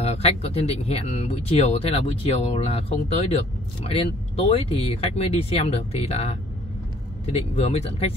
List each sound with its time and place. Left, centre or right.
0.0 s speech: left